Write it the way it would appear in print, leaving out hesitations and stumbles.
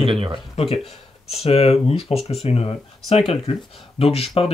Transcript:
Gagnerais. Ok. Oui, je pense que c'est un calcul. Donc je pars.